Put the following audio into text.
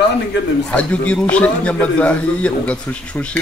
Hajya ugira ushe inyama zahiye ugacushira.